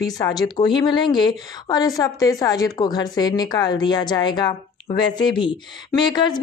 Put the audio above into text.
भी साजिद को ही मिलेंगे और इस हफ्ते साजिद को घर से निकाल दिया जाएगा। वैसे भी मेकर्स।